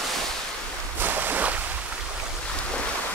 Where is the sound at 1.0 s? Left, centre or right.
Right.